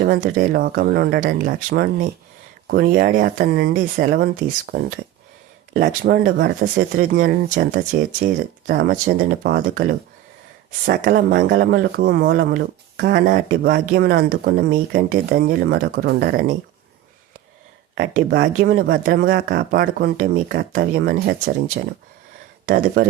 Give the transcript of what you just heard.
వంతుడే లోకంలో ఉండడని లక్ష్మణుని కొనియాడి అతని నుండి సెలవును తీసుకుని. లక్ష్మణుడు భరత శత్రుఘ్నులను చెంత చేర్చి రామచంద్రుని పాదుకలు సకల మంగళములకు మూలములు, కాన అట్టి భాగ్యమును అందుకున్న మీకంటే ధన్యులు మరొకరుండరని, అట్టి భాగ్యమును భద్రముగా కాపాడుకుంటే మీ కర్తవ్యమని హెచ్చరించాను. తదుపరి.